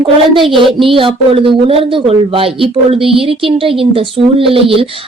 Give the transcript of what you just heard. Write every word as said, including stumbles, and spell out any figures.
குழந்தையே, நீ அப்பொழுது உணர்ந்து கொள்வாய். இப்பொழுது இருக்கின்ற இந்த சூழ்நிலையில்.